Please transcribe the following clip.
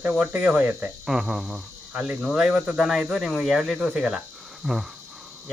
ಒಟ್ಟಿಗೆ ಹೋಯುತ್ತೆ. ಹಾಂ ಹಾಂ ಹಾಂ. ಅಲ್ಲಿ 150 ದನ ಇದ್ದು ನಿಮ್ಗೆ 2 ಲೀಟ್ರು ಸಿಗಲ್ಲ. ಹಾಂ.